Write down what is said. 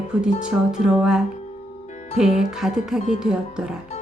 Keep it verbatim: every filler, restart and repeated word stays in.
부딪혀 들어와 배에 가득하게 되었더라.